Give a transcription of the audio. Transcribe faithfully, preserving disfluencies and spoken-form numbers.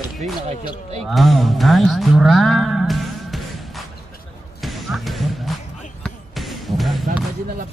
Wow, nice Duran. Duran.